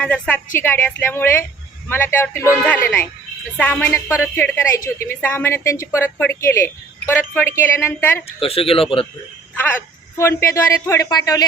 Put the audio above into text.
2007ची गाडी असल्यामुळे मला त्यावरती लोन झाले नाही. 6 महिन्यात परतफेड करायची होती. मी 6 महिन्यात त्यांची परतफेड केले. परतफेड केल्यानंतर कसे केलं परत? फोनपेद्वारे थोडे पाठवले.